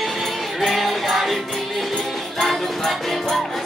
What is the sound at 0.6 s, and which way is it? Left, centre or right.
Music, centre.